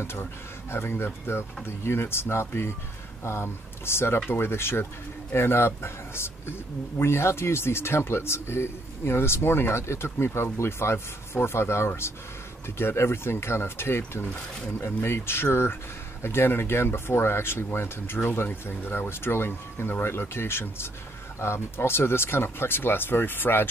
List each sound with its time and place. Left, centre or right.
0.0 s speech: left